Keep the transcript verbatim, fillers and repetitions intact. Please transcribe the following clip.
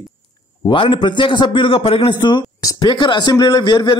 వారిని ప్రత్యేక సభ్యులుగా పరిగణిస్తూ స్పీకర్ అసెంబ్లీలో వేర్వేరు.